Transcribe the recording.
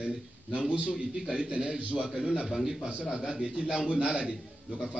Na ngu so e pika ni titene zo ayeke londo na Bangui, pasteur aga ge ti lango na ala ge. Lo yeke fa.